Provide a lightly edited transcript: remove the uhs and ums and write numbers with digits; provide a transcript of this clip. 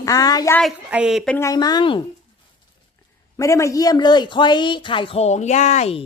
ยาย เป็นไงมั่ง ไม่ได้มาเยี่ยมเลย ค่อยขายของยาย